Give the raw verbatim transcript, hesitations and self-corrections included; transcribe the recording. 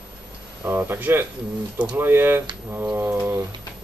Takže tohle je.